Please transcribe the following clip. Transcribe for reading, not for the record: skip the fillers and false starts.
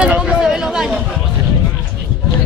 Vamos a ver los daños.